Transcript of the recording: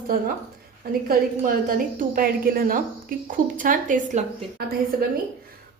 असताना आणि कणिक मळताना तूप ॲड केलं ना की खूप छान टेस्ट लागते. आता हे सगळं मी